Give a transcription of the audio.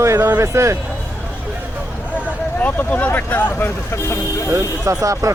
এই দামে বেচে? অত চাচা আপনার।